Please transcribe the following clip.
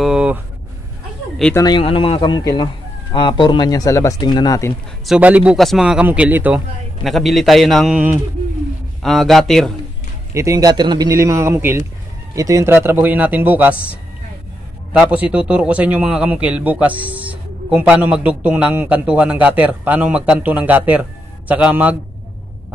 So, ito na yung ano mga kamungkil, no? Forma niya sa labas, tingnan natin. So bali bukas mga kamungkil, ito, nakabili tayo ng gutter. Ito yung gutter na binili mga kamungkil. Ito yung tratrabahuin natin bukas. Tapos ituturo ko sa inyo mga kamungkil bukas kung paano magdugtong ng kantuhan ng gutter, paano magkanto ng gutter, saka mag